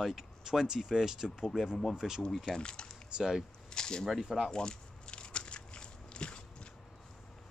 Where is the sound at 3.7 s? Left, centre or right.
Centre.